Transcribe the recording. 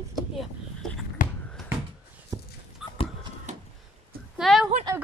Hier. Nej, hun er.